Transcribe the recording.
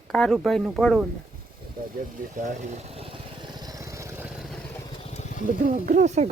કારુભાઈનું પડો ને જગદીશ આહિર. બધું અઘરું છે.